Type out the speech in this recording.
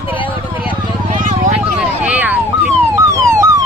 அங்க பாரு. ஏய்.